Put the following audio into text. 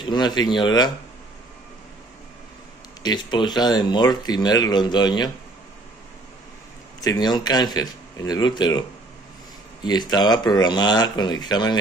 Una señora, esposa de Mortimer Londoño, tenía un cáncer en el útero y estaba programada con exámenes.